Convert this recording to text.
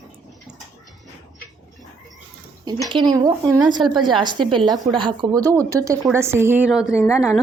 ಇದಕ್ಕೆ ನೀವು ಇನ್ನೊಂದು ಸ್ವಲ್ಪ ಜಾಸ್ತಿ ಬೆಲ್ಲ ಕೂಡ ಹಾಕ್ಕೋಬೋದು. ಉತ್ತುತ್ತೆ ಕೂಡ ಸಿಹಿ ಇರೋದ್ರಿಂದ ನಾನು.